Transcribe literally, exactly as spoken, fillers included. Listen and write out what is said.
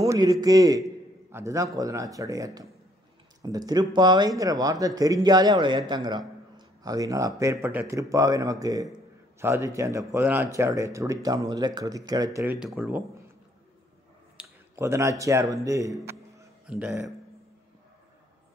நூல் இருக்குது. அதுதான் கோதநாச்சியாருடைய ஏத்தம். அந்த திருப்பாவைங்கிற வார்த்தை தெரிஞ்சாலே அவ்வளோ ஏத்தங்கிறான். ஆகையினால் அப்பேற்பட்ட திருப்பாவை நமக்கு சாதித்த அந்த கோதநாச்சியாருடைய திருடித்தாம் முதல்ல கிருதிக்களை தெரிவித்துக் கொள்வோம். கோதநாச்சியார் வந்து அந்த